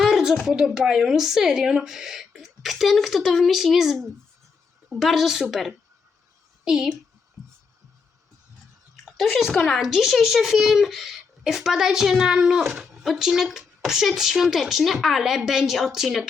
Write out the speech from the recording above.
Bardzo podobają, no serio. No. Ten, kto to wymyślił, jest bardzo super. I to wszystko na dzisiejszy film. Wpadajcie na odcinek przedświąteczny, ale będzie odcinek.